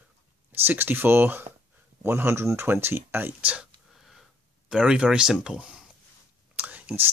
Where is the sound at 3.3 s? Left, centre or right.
Centre.